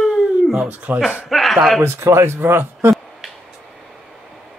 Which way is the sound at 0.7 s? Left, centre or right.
Right.